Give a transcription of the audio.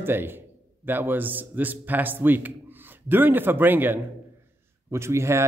That was this past week. During the Farbrengen, which we had